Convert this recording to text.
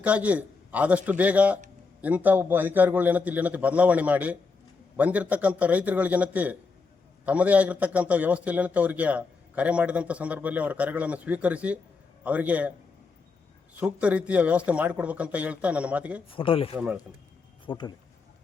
ಅದಕ್ಕಾಗಿ ಆದಷ್ಟು ಬೇಗ ಇಂಥ ಒಬ್ಬ ಅಧಿಕಾರಿಗಳು ಏನತ್ತಿ ಇಲ್ಲಿ ಏನತ್ತಿ ಬದಲಾವಣೆ ಮಾಡಿ ಬಂದಿರತಕ್ಕಂಥ ರೈತರುಗಳಿಗೆ ಏನತ್ತಿ ತಮ್ಮದೇ ಆಗಿರ್ತಕ್ಕಂಥ ವ್ಯವಸ್ಥೆಯಲ್ಲಿ ಏನತ್ತಿ ಅವರಿಗೆ ಕರೆ ಮಾಡಿದಂಥ ಸಂದರ್ಭದಲ್ಲಿ ಅವರ ಕರೆಗಳನ್ನು ಸ್ವೀಕರಿಸಿ ಅವರಿಗೆ ಸೂಕ್ತ ರೀತಿಯ ವ್ಯವಸ್ಥೆ ಮಾಡಿಕೊಡ್ಬೇಕಂತ ಹೇಳ್ತಾ ನನ್ನ ಮಾತಿಗೆ ಫೋಟೋಲಿ ಮಾಡ್ತೇನೆ. ಫೋಟೋಲಿ.